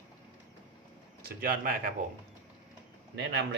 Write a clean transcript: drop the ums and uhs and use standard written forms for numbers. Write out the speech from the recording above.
สุดยอดมากครับผม แนะนำเลย